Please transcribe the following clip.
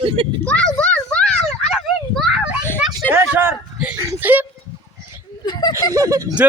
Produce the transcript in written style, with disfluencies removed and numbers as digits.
বল বল বল, আরে বল। এ সর। যে।